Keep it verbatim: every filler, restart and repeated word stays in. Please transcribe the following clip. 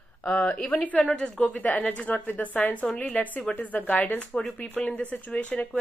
Uh, even if you are not, just go with the energies, not with the signs only. Let's see what is the guidance for you people in this situation, Aquarius.